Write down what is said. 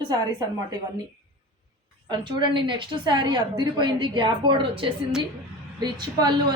శారీస్ అనమాట ఇవన్నీ. అండ్ చూడండి, నెక్స్ట్ శారీ అద్దిరిపోయింది. గ్యాప్ బోర్డర్ వచ్చేసింది, రిచ్ పళ్ళు.